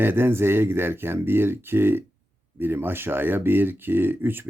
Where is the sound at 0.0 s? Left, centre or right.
Right.